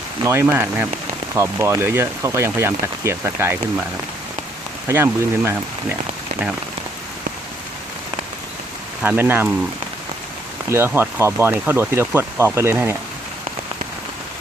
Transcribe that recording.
น้อยมากนะครับ ขอบบ่อเหลือเยอะเขาก็ยังพยายามตะเกียกตะกายขึ้นมาครับ พยายามบืนขึ้นมาครับเนี่ยนะครับ ฐานแม่น้ำ เหลือหอดขอบบ่อนี่เขาโดดทีเดียวพรวดออกไปเลยนะเนี่ย